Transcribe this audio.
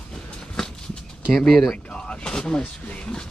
Can't beat it. Oh my gosh, look at my screen.